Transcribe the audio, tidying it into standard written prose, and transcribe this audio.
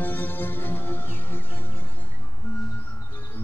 (no speech)